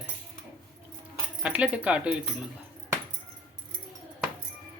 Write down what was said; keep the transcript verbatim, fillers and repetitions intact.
అట్లే తిక్క అటు ఇటు మళ్ళీ.